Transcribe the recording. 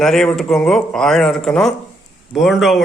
நிறைய விட்டுக்கோங்க, ஆழம் இருக்கணும். போண்டோ.